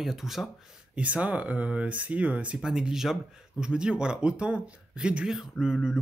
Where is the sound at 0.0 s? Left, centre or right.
Centre.